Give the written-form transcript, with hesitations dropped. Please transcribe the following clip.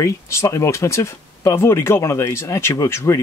Slightly more expensive, but I've already got one of these and it actually works really